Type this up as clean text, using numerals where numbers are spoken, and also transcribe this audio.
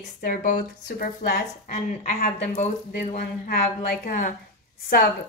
They're both super flat, and I have them both. This one have like a sub.